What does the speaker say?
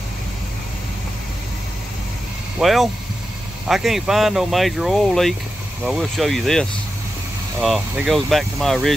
Well, I can't find no major oil leak, but I will show you this. It goes back to my original.